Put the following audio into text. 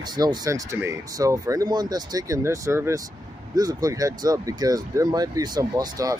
Makes no sense to me. So for anyone that's taking their service, this is a quick heads up because there might be some bus stops.